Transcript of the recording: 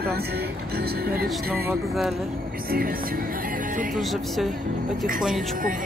На речном вокзале. Тут уже все потихонечку.